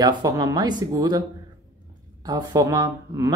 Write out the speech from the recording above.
É a forma mais segura, a forma